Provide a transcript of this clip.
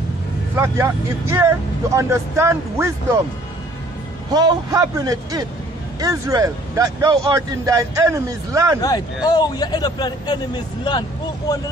Slakia, if ear to understand wisdom, how happeneth it, Israel, that thou art in thine enemy's land? Right. Yeah. Oh, you end up in the enemy's land. Who own the